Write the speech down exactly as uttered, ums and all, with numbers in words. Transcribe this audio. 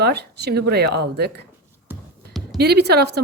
Var. Şimdi buraya aldık. Biri bir tarafta.